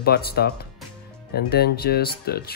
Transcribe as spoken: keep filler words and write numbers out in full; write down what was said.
Buttstock, and then just uh,